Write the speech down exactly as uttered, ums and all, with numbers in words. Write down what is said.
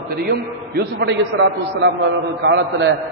தெரியும், யூசுப் அலைஹிஸ்ஸலாத்து வஸ்ஸலாம் அவர்கள் காலத்துல.